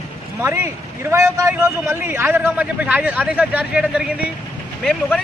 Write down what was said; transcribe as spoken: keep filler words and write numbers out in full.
మరి ఇరవయో తారీఖు రోజు మళ్ళీ హాజరు కామని చెప్పేసి ఆదేశాలు జారీ చేయడం జరిగింది. మేము ఒకటి.